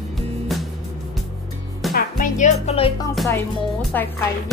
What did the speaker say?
ผักไม่เยอะก็เลยต้องใส่หมูใส่ไข่